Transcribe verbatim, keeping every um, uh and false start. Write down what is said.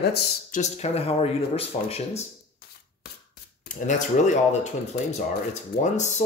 That's just kind of how our universe functions. And that's really all that twin flames are. It's one soul.